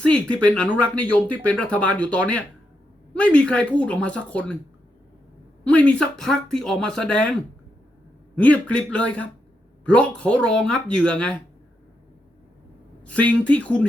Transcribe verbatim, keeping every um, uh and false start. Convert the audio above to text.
ซีกที่เป็นอนุรักษ์นิยมที่เป็นรัฐบาลอยู่ตอนนี้ ไม่มีใครพูดออกมาสักคนหนึ่ง ไม่มีสักพรรคที่ออกมาแสดง เงียบกริบเลยครับเพราะเขารองับเหยื่อไง สิ่งที่คุณ